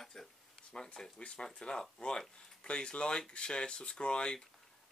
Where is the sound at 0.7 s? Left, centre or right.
Left.